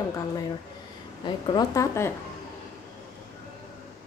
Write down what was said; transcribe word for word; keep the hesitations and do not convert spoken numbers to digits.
Cần này rồi. Đấy, cross tab đây ạ.